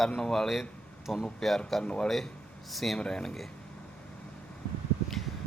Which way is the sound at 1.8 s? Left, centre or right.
Left.